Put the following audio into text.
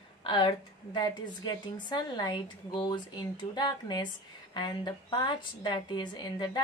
Earth that is getting sunlight goes into darkness, and the part that is in the